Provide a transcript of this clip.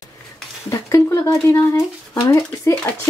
ढक्कन को लगा देना है। हमें इसे अच्छे